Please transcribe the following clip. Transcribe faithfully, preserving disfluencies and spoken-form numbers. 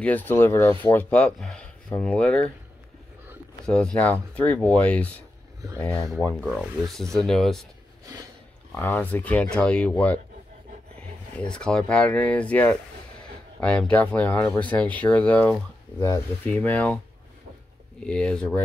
Just delivered our fourth pup from the litter. So it's now three boys and one girl. This is the newest. I honestly can't tell you what his color pattern is yet. I am definitely a hundred percent sure though that the female is a red.